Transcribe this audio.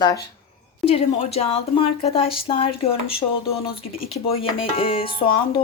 Tenceremi ocağa aldım arkadaşlar. Görmüş olduğunuz gibi iki boy soğan.